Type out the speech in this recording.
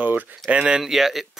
And then, yeah, it